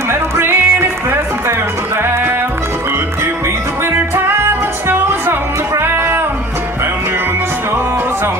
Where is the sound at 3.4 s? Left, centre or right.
Right.